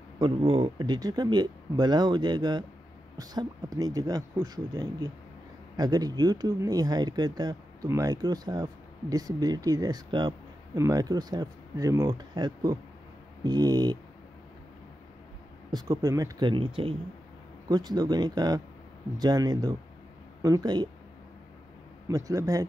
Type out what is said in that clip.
और वो एडिटर का भी भला हो जाएगा और सब अपनी जगह खुश हो जाएंगे। अगर यूट्यूब नहीं हायर करता तो Microsoft disability desktop या Microsoft remote help को ये उसको पेमेंट करनी चाहिए। कुछ लोगों ने कहा जाने दो, उनका मतलब है।